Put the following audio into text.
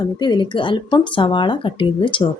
സമയത്ത് ഇതിലേക്ക് അല്പം സവാള കട്ട് ചെയ്തത് ചേർക്കും.